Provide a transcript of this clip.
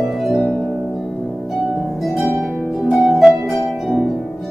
(no speech)